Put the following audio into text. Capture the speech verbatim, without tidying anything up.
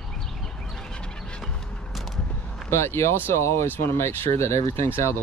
But you also always wanna make sure that everything's out of the